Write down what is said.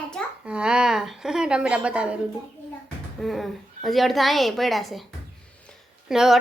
હા, ટમેટા બતાવે રુદુ. હજી અડધા અહીંયા પડ્યા છે. ને હવે.